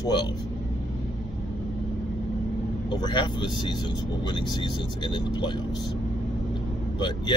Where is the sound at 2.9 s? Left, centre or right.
Centre.